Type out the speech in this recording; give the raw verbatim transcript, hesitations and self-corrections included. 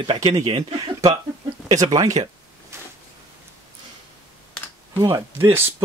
Back in again, but it's a blanket. Right, this